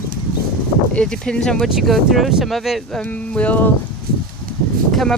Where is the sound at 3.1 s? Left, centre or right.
Left.